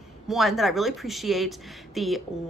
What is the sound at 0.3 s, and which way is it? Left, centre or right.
A woman's voice, centre.